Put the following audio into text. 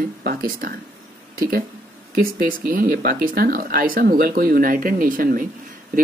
पाकिस्तान। ठीक है, किस देश की है ये? पाकिस्तान। और आयशा मुगल को यूनाइटेड नेशन में।